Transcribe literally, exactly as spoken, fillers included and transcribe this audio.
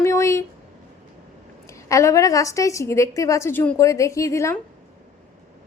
আমি ওই অ্যালোভেরা গাছটাই চিনি, দেখতে পাচ্ছ, জুম করে দেখিয়ে দিলাম।